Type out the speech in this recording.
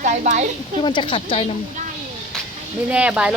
ใจไบร์ท คือมันจะขัดใจนะ ไม่แน่ไบร์ท